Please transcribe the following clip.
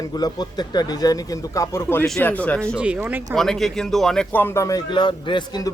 গুলো প্রত্যেকটা ডিজাইনই কিন্তু কাপড় কোয়ালিটি 100 100। জি, অনেক ভালো। অনেকে কিন্তু অনেক কম দামে এগুলো ড্রেস কিন্তু।